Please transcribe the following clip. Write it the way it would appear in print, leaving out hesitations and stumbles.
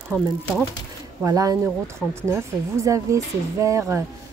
En même temps. Voilà, 1,39 €. Vous avez ces verres.